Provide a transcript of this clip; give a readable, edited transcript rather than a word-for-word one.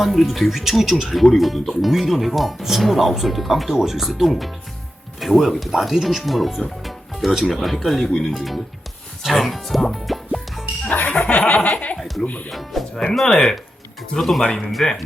그래도 되게 휘청휘청 잘 거리거든. 나 오히려 내가 29살 때 깡따구가 제일 셌던 것 같아. 배워야겠다. 나한테 해주고 싶은 말 없어요? 내가 지금 약간 헷갈리고 있는 중인데. 사랑합니다. 아니, 그런 말이 아니야. 제가 옛날에 들었던 말이 있는데.